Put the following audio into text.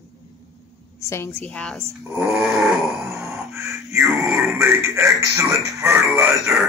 Sayings he has. Oh, you'll make excellent fertilizer.